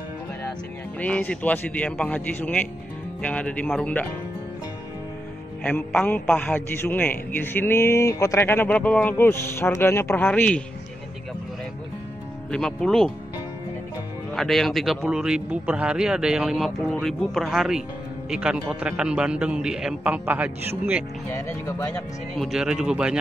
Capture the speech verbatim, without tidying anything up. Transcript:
Semoga ada hasilnya. Ini situasi di Empang Haji Sunge yang ada di Marunda. Empang Pak Haji Sunge. Di sini kotrekannya berapa Bang Agus? Harganya per hari? Sini tiga puluh ribu. lima puluh. Ada tiga puluh. Ada yang tiga puluh ribu per hari, ada yang lima puluh ribu per hari. Ikan kotrekan bandeng di Empang Pak Haji Sunge. Mujairnya juga banyak di sini. Mujairnya juga banyak.